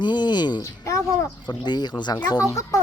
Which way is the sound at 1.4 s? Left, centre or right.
Left.